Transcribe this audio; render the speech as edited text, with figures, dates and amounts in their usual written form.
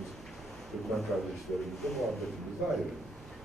Türkmen kardeşlerimizle muhabbetimiz de ayrı.